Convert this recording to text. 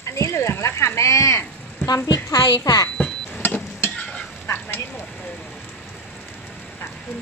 อันนี้เหลืองแล้วค่ะแม่ ตำพริกไทยค่ะ ตักมาให้หมดเลย ตักขึ้น